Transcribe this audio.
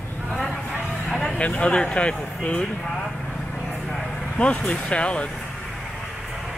And other type of food. Mostly salad.